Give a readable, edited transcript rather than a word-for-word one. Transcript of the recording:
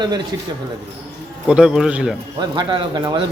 মেরে ছিটকে ফেলে দিল। কোথায় বসেছিলেন? ওই ভাটার ওখানে আমাদের।